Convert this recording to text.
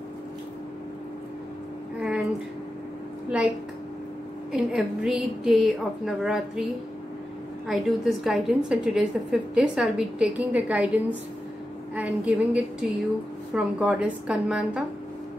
And like in every day of Navaratri, I do this guidance, and today is the fifth day, so I'll be taking the guidance and giving it to you from Goddess Skandamata.